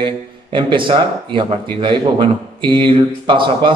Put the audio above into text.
empezar y a partir de ahí, pues bueno, ir paso a paso.